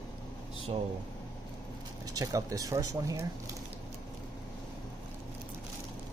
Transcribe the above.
So let's check out this first one here.